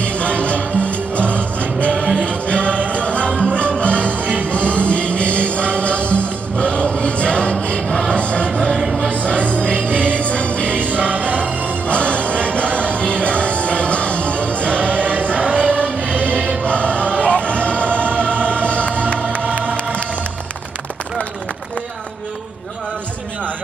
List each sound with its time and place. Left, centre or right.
0.0 s music: left
6.5 s choir: left
8.1 s music: left
10.9 s music: right
11.9 s music: left
14.9 s music: right
15.5 s music: left
19.4 s music: right